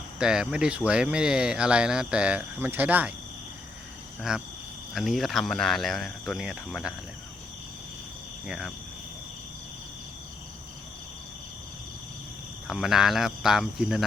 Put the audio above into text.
แต่ไม่ได้สวยไม่ได้อะไรนะ แต่มันใช้ได้ นะครับ อันนี้ก็ทำมานานแล้วนะตัวนี้ทำมานานแล้ว เนี่ยครับ ทำมานานแล้วครับตามจินตนา